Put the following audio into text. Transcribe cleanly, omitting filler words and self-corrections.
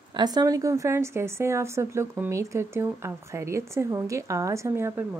अस्सलाम वालेकुम फ्रेंड्स, कैसे हैं आप सब लोग? उम्मीद करती हूँ आप खैरियत से होंगे। आज हम यहाँ पर।